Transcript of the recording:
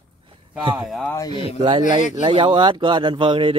Trời ơi, gì mà lấy dấu ếch của anh Phương đi.